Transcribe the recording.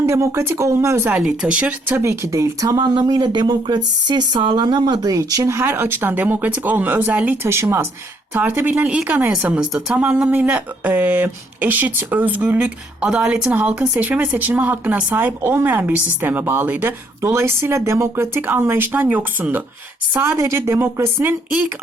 Demokratik olma özelliği taşır? Tabii ki değil. Tam anlamıyla demokrasi sağlanamadığı için her açıdan demokratik olma özelliği taşımaz. Tarihte bilinen ilk anayasamızdı. Tam anlamıyla eşit, özgürlük, adaletin, halkın seçme ve seçilme hakkına sahip olmayan bir sisteme bağlıydı. Dolayısıyla demokratik anlayıştan yoksundu. Sadece demokrasinin ilk